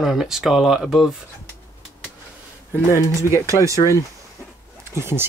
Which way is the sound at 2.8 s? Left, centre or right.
Left.